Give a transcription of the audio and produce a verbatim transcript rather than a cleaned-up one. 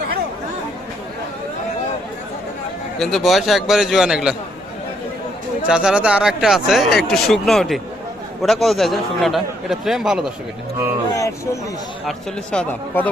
কিন্তু বয়স একবারে জোয়ান এগুলা। চাচারা তো আর একটা আছে একটু শুকনো, ওটি ওটা কত চাইছেন শুকনোটা? এটা ফ্রেম ভালো দর্শক, এটা আটচল্লিশ। আটচল্লিশ টাকা দাম। কত?